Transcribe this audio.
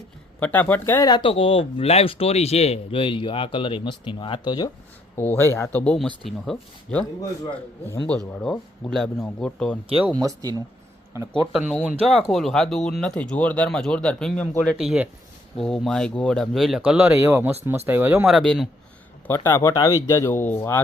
ફટાફટ કહે, આ તો લાઈવ સ્ટોરી છે, જોઈ લ્યો. આ કલર એ મસ્તીનો. આ તો જો, ઓ હે, આ તો બહુ મસ્તીનો હો. જો, એમ્બોઝ વાળો, ગુલાબનો ગોટો ને કેવું મસ્તીનું. અને કોટનનું ઊન જો, આખું ઓલું સાદું ઊન નથી, જોરદારમાં જોરદાર પ્રીમિયમ ક્વોલિટી છે. ઓ my God, આમ જોઈ લે, કલર એવા મસ્ત મસ્ત આવ્યા. જો મારા બેનું, ફટાફટ આવી જ જાજો. ઓ આ.